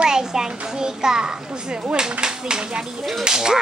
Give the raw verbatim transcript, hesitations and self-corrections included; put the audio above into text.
我也想吃一个。不是，我也想吃尤加利。